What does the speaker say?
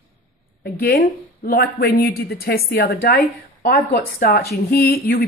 Again, like when you did the test the other day, I've got starch in here. You'll be